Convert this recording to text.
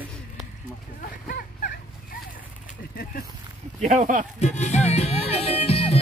क्या हुआ?